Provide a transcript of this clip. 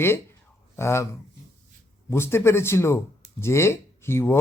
বুঝতে পেরেছিল যে হি।